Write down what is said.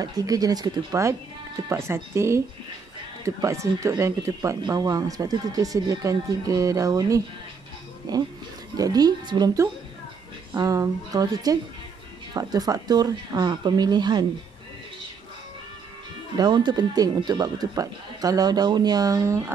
Tiga jenis ketupat, ketupat sate, ketupat sintuk dan ketupat bawang. Sebab tu teacher sediakan tiga daun ni. Jadi sebelum tu, kalau teacher, faktor-faktor pemilihan daun tu penting untuk buat ketupat. Kalau daun yang